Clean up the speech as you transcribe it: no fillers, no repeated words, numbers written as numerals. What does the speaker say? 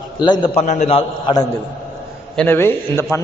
இல்லை இந்த 12 நாள் அடங்குது. எனவே இந்த